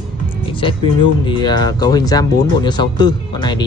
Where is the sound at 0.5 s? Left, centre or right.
Centre.